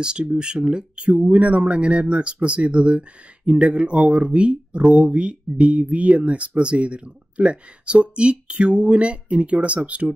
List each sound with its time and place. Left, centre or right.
0.0 s speech: right